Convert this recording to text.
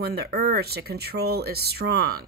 When the urge to control is strong.